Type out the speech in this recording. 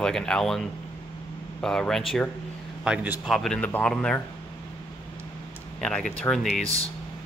Like an Allen wrench here. I can just pop it in the bottom there, and I can turn these.